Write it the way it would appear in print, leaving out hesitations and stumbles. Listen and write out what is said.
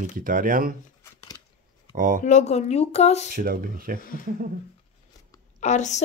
Mkhitaryan. O. Logo Newcastle. Przydałby mi się. Arsenal.